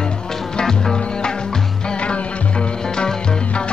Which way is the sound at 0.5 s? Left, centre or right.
Centre.